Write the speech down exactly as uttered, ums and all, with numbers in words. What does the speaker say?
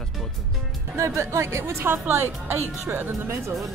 Press buttons. No, but like it would have like H written in the middle, wouldn't